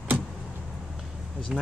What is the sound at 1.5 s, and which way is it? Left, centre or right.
Speech, centre.